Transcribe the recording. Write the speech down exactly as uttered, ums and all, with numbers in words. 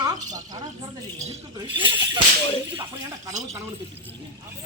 கணவன் பிறந்தீங்க. அப்புறம் ஏன்டா கனவு கனவுன்னு பேசிட்டு இருக்கீங்க?